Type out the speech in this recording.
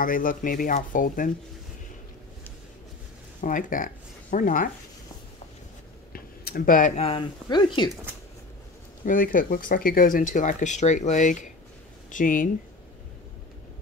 They look. Maybe I'll fold them. I like that. Or not. But really cute. Really cute. Looks like it goes into like a straight leg jean.